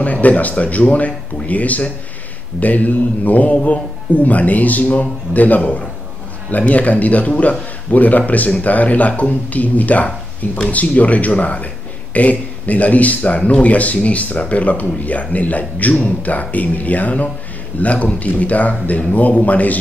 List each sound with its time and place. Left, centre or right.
0.0 s a man's voice: left